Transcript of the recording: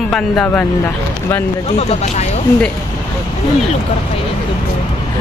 Banda, banda. Banda dito. Bababa tayo? Hindi. Ano lugar kayo in Dubai?